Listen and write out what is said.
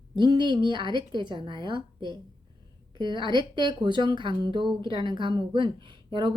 닉네임이 아랫대잖아요. 네. 그 아랫대 고정 강독이라는 과목은 여러분.